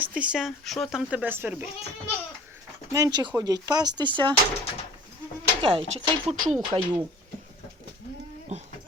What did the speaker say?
Пастися, що там тебе свербить? Менше ходять пастися. Чекай, чекай, почухаю.